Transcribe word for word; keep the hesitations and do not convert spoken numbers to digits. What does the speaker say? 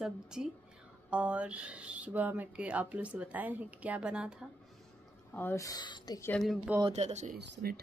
सब्जी। और सुबह में के आप लोग से बताए हैं कि क्या बना था। और देखिए अभी बहुत ज़्यादा इस समय।